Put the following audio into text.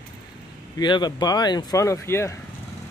We have a bar in front of here.